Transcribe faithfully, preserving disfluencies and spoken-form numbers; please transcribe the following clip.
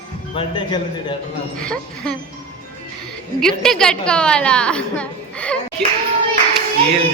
Birthday కలిసి. Gift కట్టుకోవాలా? ఏం?